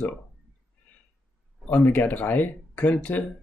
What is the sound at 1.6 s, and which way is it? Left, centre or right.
Speech, left.